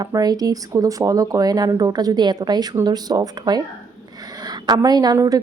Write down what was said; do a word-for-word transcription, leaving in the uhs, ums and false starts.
আপনারা এই টিপসগুলো ফলো করেন আর ডোটা যদি এতটাই সুন্দর সফট হয়। আমার এই নান রুটি।